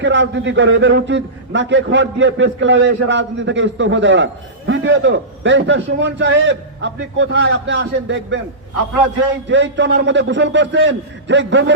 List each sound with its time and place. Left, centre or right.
0.0 s a man's voice: right
9.5 s a man's voice: right